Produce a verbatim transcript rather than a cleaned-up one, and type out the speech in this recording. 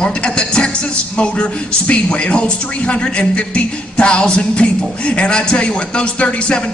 At the Texas Motor Speedway. It holds three hundred fifty thousand people. And I tell you what, those thirty-seven